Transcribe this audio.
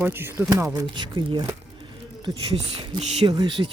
Бачу, що тут наволочки є. Тут щось ще лежить.